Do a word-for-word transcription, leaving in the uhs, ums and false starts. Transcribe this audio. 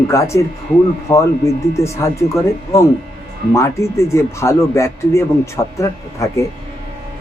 গাছের ফুল ফল বৃদ্ধিতে সাহায্য করে এবং মাটিতে যে ভালো ব্যাকটেরিয়া এবং ছত্রাক থাকে।